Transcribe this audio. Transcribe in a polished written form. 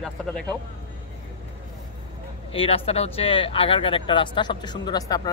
রাস্তাটা দেখাও। এই রাস্তাটা হচ্ছে আগারগার একটা রাস্তা, সবচেয়ে সুন্দর রাস্তা। আপনারা।